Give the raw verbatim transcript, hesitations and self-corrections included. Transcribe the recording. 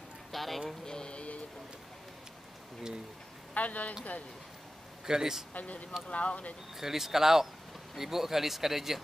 Carek. Oh. Ya ya ya ya bener. Nggih. Ada yang galis. Galis. Ada lima kelaok tadi. Galis kalaok. Ibu galis kadaja.